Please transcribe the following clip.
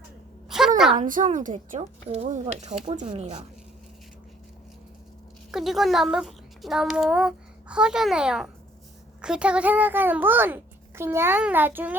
화면은 완성이 됐죠? 그리고 이걸 접어줍니다. 그리고 너무 너무 허전해요. 그렇다고 생각하는 분 그냥 나중에.